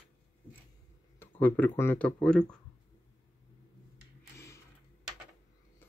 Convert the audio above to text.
Такой вот прикольный топорик.